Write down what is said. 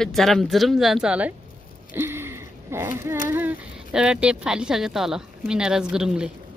झरम झुरुम जान्छ होला है। एउटा टेप फालिसक्यो तल मिनाराज गुरुङले।